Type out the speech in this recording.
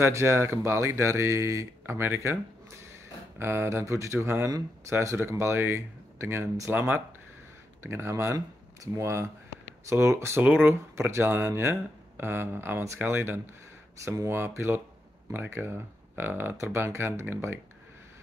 Saja kembali dari Amerika dan puji Tuhan saya sudah kembali dengan selamat, dengan aman. Seluruh perjalanannya aman sekali dan semua pilot mereka terbangkan dengan baik.